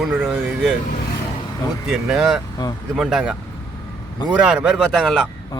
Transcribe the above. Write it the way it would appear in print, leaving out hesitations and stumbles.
3 இது 101 இது பண்ணிட்டாங்க. 100,000 பேர் பார்த்தாங்கல்லாம்.